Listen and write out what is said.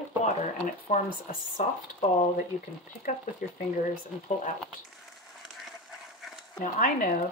Water, and it forms a soft ball that you can pick up with your fingers and pull out. Now I know